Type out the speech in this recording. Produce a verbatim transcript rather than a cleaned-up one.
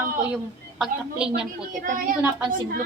Ko yung pagka-plain niyang puti. Pero hindi ko napansin, blue.